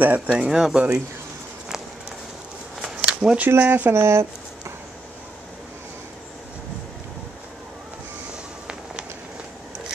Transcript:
That thing, huh, buddy? What you laughing at?